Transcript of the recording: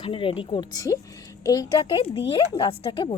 এখানে রেডি করছি, এইটাকে দিয়ে গাছটাকে।